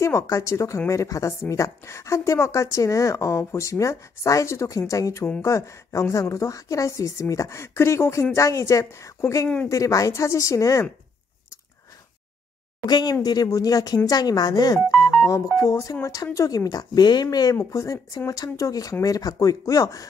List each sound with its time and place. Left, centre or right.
0.0 s a woman's voice: left
12.8 s speech: left
15.5 s speech: left
17.6 s speech: left